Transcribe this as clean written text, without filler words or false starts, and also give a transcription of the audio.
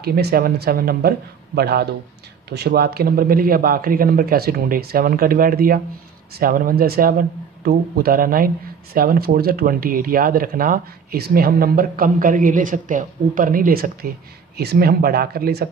में 7 7 नंबर बढ़ा दो। तो शुरुआत के नंबर मिल गया। अब आखिरी का नंबर कैसे ढूंढे, 7 का डिवाइड दिया, 7 1 जा 7, 2 उतारा 9, 7 4 जा 28। याद रखना इसमें हम नंबर कम करके ले सकते हैं, ऊपर नहीं ले सकते, इसमें हम बढ़ा कर ले सकते।